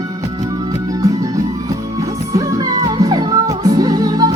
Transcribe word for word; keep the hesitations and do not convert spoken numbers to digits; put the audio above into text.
가슴에 제 모습.